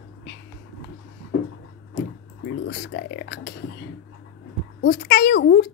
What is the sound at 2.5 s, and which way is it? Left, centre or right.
A woman's voice, left.